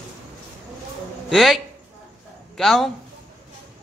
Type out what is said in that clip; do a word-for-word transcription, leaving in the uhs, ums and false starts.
ए क्या हूँ?